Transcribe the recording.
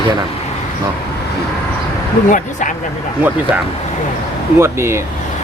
แค่นั้นเนาะ ลูกงวดที่สามกันพี่น้อง งวดที่สามงวดนี้